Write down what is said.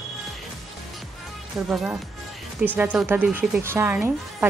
तर बघा, तिसऱ्या चौथ्या दिवशीपेक्षा आणि.